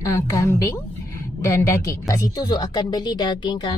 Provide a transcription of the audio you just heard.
Kambing dan daging. Kat situ Zul akan beli daging.